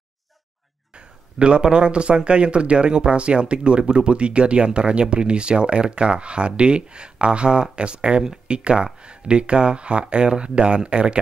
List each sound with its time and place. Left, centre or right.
0.9 s speech: right